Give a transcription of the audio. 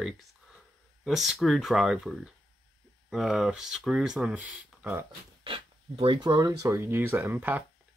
Brakes. This screwdriver screws on brake rotors, or you use an impact.